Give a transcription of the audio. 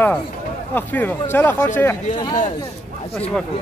خفيفة حتى الآخر تيح. تبارك الله.